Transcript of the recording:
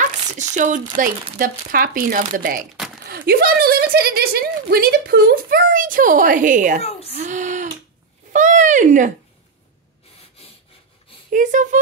Showed like the popping of the bag. You found the limited edition Winnie the Pooh furry toy. Gross. Fun. He's so